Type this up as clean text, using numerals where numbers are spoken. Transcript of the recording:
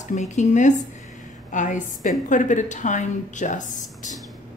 Making this. I spent quite a bit of time just